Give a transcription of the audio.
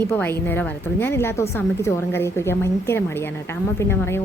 ഇപ്പോൾ വൈകുന്നേരം വരത്തുള്ളൂ. ഞാനില്ലാത്ത ദിവസം അമ്മയ്ക്ക് ചോറും കറിയൊക്കെ വയ്ക്കാൻ ഭയങ്കര മടിയാണ് കേട്ടോ. അമ്മ പിന്നെ പറയും.